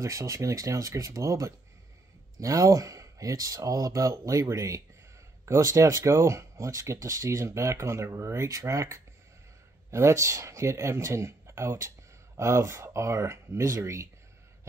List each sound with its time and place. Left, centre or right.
0.0 s speech: right